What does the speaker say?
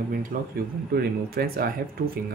Fingerprint lock you want to remove. Friends, I have two finger.